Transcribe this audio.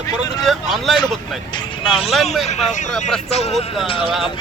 परंतु ते ऑनलाईन होत नाहीत. ऑनलाईन प्रस्ताव होत.